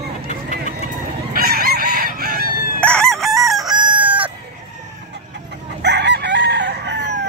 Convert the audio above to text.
(no speech)